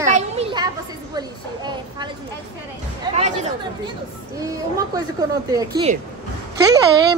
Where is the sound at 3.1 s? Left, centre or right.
Centre.